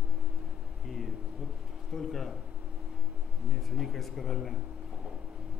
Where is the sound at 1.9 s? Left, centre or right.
Centre.